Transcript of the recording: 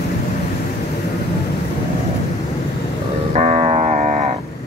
(no speech)